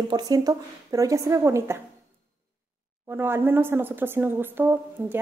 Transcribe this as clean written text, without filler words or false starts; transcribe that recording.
100%, pero ya se ve bonita. Bueno, al menos a nosotros sí nos gustó. Ya.